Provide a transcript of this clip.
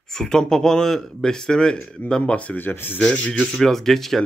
Sultan papağanı beslemeden bahsedeceğim size. Videosu biraz geç geldi.